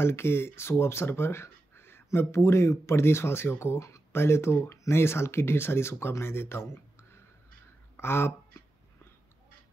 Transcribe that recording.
के शुभ अवसर पर मैं पूरे प्रदेशवासियों को पहले तो नए साल की ढेर सारी शुभकामनाएं देता हूँ। आप।